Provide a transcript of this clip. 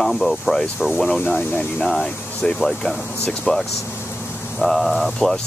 Combo price for $109.99, save like kind of $6. Plus.